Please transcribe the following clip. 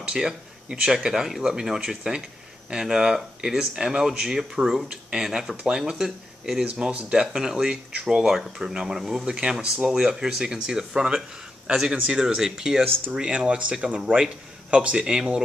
To you. You check it out. You let me know what you think. And it is MLG approved, and after playing with it, it is most definitely Trollark approved. Now I'm going to move the camera slowly up here so you can see the front of it. As you can see, there is a PS3 analog stick on the right. Helps you aim a little.